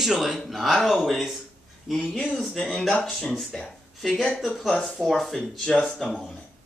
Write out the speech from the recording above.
Usually, not always, you use the induction step. Forget the +4 for just a moment.